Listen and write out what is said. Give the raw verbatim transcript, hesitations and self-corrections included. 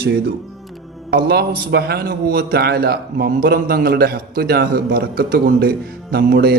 ചെയ്തു. അള്ളാഹു സുബ്ഹാനഹു വ തആല മമ്പുറം തങ്ങളുടെ ഹക്ക് ജാഹ് ബറക്കത്ത് കൊണ്ട് നമ്മുടെ.